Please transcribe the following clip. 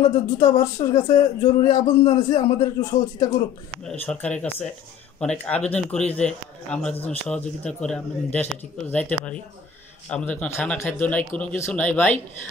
বাংলাদেশ দূতাবাসের কাছে জরুরি আবেদন জানাচ্ছি, আমাদের একটু সহযোগিতা করুক। সরকারের কাছে অনেক আবেদন করি যে আমরা যেন সহযোগিতা করে আমরা দেশে ঠিক করে যাইতে পারি। আমাদের কোনো খানা খাদ্য নাই, কোনো কিছু নাই ভাই।